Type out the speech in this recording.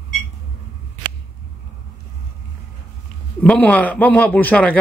Vamos a pulsar acá.